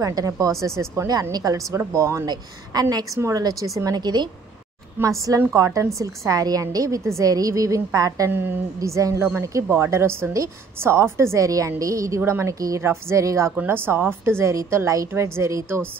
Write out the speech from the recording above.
వెంటనే పర్చేస్ చేసుకోండి. అన్ని కలర్స్ కూడా బాగున్నాయి. And next model వచ్చేసి మనకి ఇది మస్లన్ కాటన్ సిల్క్ శారీ అండి. With zari weaving pattern డిజైన్లో మనకి బార్డర్ వస్తుంది. సాఫ్ట్ జెరీ అండి. ఇది కూడా మనకి రఫ్ జెరీ కాకుండా సాఫ్ట్ జెరీతో, లైట్ వెయిట్ జెరీతో వస్తుంది.